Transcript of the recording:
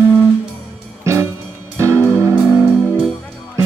(no speech)